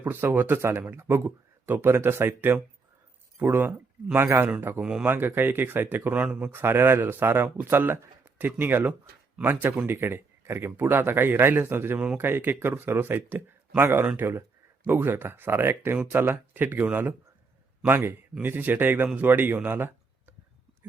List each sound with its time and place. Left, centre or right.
0.0 s speech: right
4.8 s speech: centre
5.0 s speech: right
6.5 s speech: right